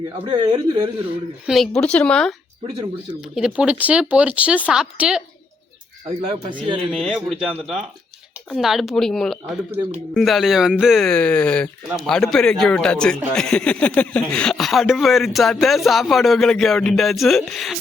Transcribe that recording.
அப்படியே எரிஞ்சிரும் எரிஞ்சிரும், விடுங்க. இன்னைக்கு பிடிச்சிருமா? பிடிச்சிரும் பிடிச்சிரும். இது பிடிச்சி பொரிச்சு சாப்பிட்டு. அதுக்குள்ளாக பசி. மீனே பிடிச்சாந்துட்டோம். அந்த அடுப்பு பிடிக்க முடியல. அடுப்பு தான் பிடிக்கும். விருந்தாளியை வந்து அடுப்பெருக்கி விட்டாச்சு. அடுப்பு எரிச்சாத்த சாப்பாடு உங்களுக்கு அப்படின்ட்டாச்சு.